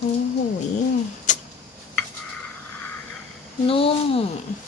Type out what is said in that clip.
โอ้โห นุ่ม